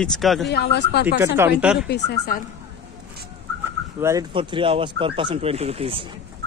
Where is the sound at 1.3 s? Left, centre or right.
Centre.